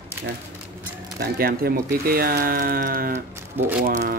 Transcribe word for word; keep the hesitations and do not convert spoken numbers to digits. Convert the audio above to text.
Đây. Tặng kèm thêm một cái cái uh, bộ.